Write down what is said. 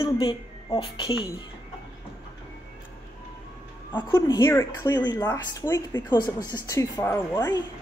Little bit off key. I couldn't hear it clearly last week because it was just too far away.